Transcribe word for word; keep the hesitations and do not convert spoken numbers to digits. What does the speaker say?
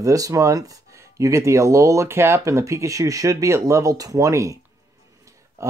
This month, you get the Alola cap, and the Pikachu should be at level twenty.